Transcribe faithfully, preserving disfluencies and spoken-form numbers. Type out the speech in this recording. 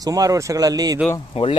ಸುಮಾರು ವರ್ಷಗಳಲ್ಲಿ ಇದು ಒಳ್ಳೆ.